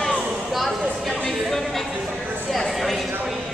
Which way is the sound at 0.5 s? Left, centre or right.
Centre.